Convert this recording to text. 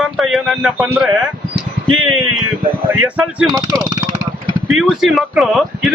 ಅಂತ ಏನನ್ನಪ್ಪ ಅಂದ್ರೆ, ಈ SLC ಮಕ್ಕಳು, PUC ಮಕ್ಕಳು. ಇದು.